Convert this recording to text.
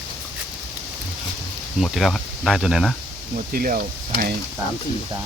งวดที่แล้วได้ตัวไหนนะ งวดที่แล้วให้ 343